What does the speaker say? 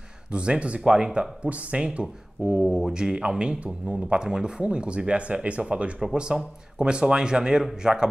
240% de aumento no patrimônio do fundo, inclusive esse é o fator de proporção. Começou lá em janeiro, já acabou.